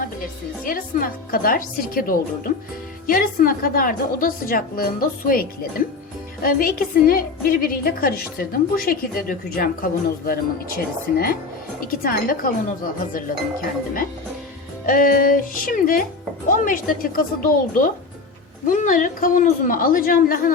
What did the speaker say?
Bilirsiniz. Yarısına kadar sirke doldurdum. Yarısına kadar da oda sıcaklığında su ekledim. Ve ikisini birbiriyle karıştırdım. Bu şekilde dökeceğim kavanozlarımın içerisine. İki tane de kavanoz hazırladım kendime. Şimdi 15 dakikası doldu. Bunları kavanozuma alacağım. Lahana.